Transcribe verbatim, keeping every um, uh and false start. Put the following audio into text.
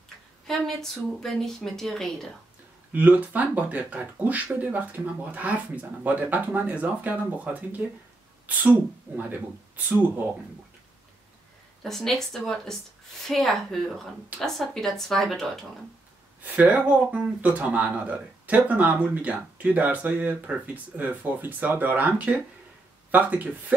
Hör mir zu, wenn ich mit dir rede. لطفاً با دقت گوش بده وقتی که من باهات حرف می‌زنم. با دقت رو من اضاف کردم به خاطر اینکه zu اومده بود، zuhören بود. Das nächste Wort ist verhören. Das hat wieder zwei Bedeutungen. Verhören دو تا معنا داره. طبق معمول می‌گم توی درسای Präfix، Vorfix ها دارم که وقتی که.